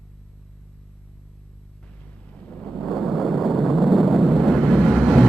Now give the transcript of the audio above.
(no speech)